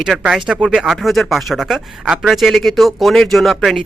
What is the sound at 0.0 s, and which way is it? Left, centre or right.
A man's voice, centre.